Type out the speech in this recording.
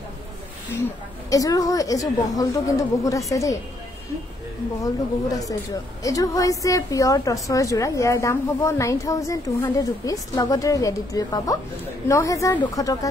এযোৰ হয়, এযোৰ বহলটো কিন্তু বহুত আছে দেই, বহলটো বহুত আছে এযোৰ। এইযোৰ হৈছে পিয়ৰ টচৰ যোৰা। ইয়াৰ দাম হ'ব 9200 rupees, লগতে ৰেডি টু পাব 9200 টকা।